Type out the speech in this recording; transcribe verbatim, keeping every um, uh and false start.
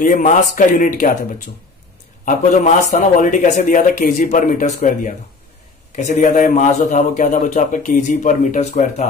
तो ये मास का यूनिट क्या था बच्चों? आपको जो मास था ना, वो ऑलरेडी कैसे दिया था, केजी पर मीटर स्क्वायर दिया था। कैसे दिया था? ये मास जो था वो क्या था बच्चों आपका, केजी पर मीटर स्क्वायर था।